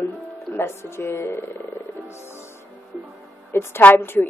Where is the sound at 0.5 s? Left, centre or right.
Left.